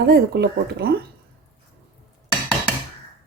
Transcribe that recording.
அதை இதுக்குள்ளே போட்டுக்கலாம்.